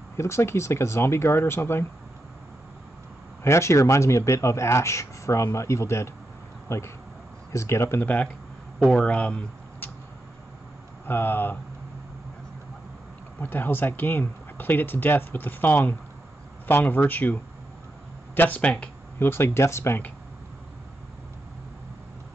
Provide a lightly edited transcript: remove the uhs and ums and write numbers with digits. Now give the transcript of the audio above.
He looks like he's like a zombie guard or something. He actually reminds me a bit of Ash from Evil Dead. Like his getup in the back. Or, what the hell's that game? I played it to death with the thong. Thong of Virtue. Deathspank. He looks like Deathspank.